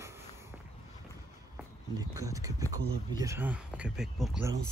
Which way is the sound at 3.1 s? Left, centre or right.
Centre.